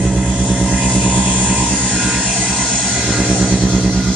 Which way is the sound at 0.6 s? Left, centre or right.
Right.